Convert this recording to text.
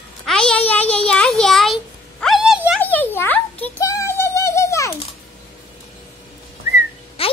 Ai, ai, ai, ai, ai, ai. Ai, ai, ai, ai, ai. O que que é? Ai, ai, ai, ai, ai.